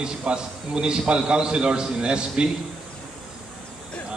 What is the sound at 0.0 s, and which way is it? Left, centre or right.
A man's voice, right.